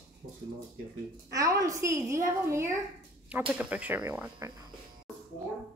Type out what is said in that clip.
O si no, aquí arriba. I want to see. Do you have a mirror? I'll take a picture if you want right now. 4.